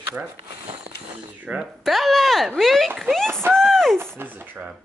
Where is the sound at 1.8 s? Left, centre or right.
Centre.